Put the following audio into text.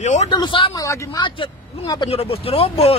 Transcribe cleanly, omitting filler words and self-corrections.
Ya udah lu sama lagi macet. Lu ngapa nyerobos-nyerobos?